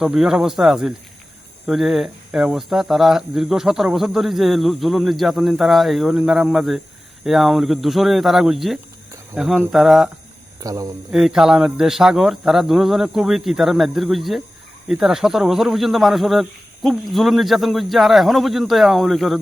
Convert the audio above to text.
তো বেহুঁশ অবস্থায় আছিল। তইলে এই অবস্থা, তারা দীর্ঘ 17 বছর ধরি যে জুলুম নির্যাতন তারা এই হরিণমারার মাঝে এই আওয়ামী লীগর দোসরে তারা গইজ্জে। এখন তারা এই কালাম এদ্দে সাগর, তারা দুজনে খুবই কি তারা মাইরধর গইজ্জে। এই তারা 17 বছর পর্যন্ত মানুষরে খুব জুলুম নির্যাতন গইজ্জে, আর এখনো পর্যন্ত এই আওয়ামী লীগর।